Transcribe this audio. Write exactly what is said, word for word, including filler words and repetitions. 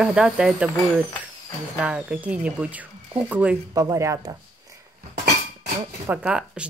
Когда-то это будет, не знаю, какие-нибудь куклы-поварята. Ну, пока ждем.